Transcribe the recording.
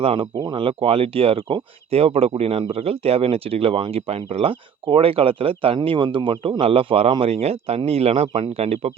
தான் அனுப்புவோம். நல்ல குவாலிட்டியாக இருக்கும். தேவைப்படக்கூடிய நண்பர்கள் தேவையான செடிகளை வாங்கி பயன்பெறலாம். கோடை காலத்தில் தண்ணி வந்து மட்டும் நல்லா பராமரிங்க. தண்ணி இல்லைன்னா கண்டிப்பாக.